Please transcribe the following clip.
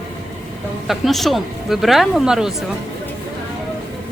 Так, ну що, вибираємо морозиво?